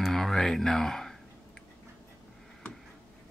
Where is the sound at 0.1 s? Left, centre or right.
Centre.